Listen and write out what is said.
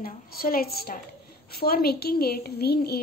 So let's start. For making it, we need